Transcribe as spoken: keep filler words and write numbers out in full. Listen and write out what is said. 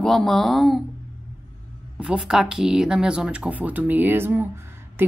A mão, vou ficar aqui na minha zona de conforto mesmo. Tem